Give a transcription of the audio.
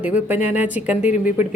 ഇപ്പം ഞാൻ ആ ചിക്കൻ തിരുമ്പി.